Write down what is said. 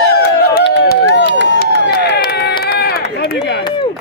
Love you guys.